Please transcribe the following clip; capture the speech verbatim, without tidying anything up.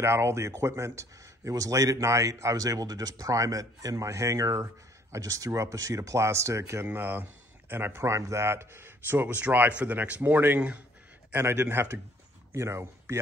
Out all the equipment. It was late at night. I was able to just prime it in my hangar. I just threw up a sheet of plastic and, uh, and I primed that. So it was dry for the next morning, and I didn't have to, you know, be